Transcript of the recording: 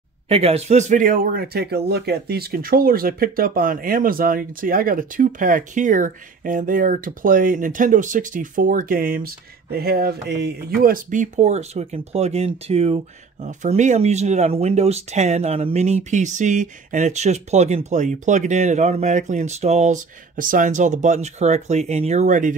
Hey guys, for this video we're going to take a look at these controllers I picked up on Amazon. You can see I got a 2-pack here, and they are to play Nintendo 64 games. They have a USB port so it can plug into, for me, I'm using it on Windows 10 on a mini PC, and it's just plug and play. You plug it in, it automatically installs, assigns all the buttons correctly, and you're ready to